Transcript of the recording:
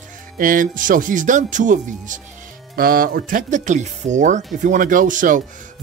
And so he's done two of these, or technically four, if you want to go. So